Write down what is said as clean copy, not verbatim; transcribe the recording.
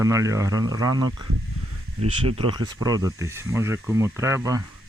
Каналі Агроранок рішив трохи спродатись. Може, кому треба.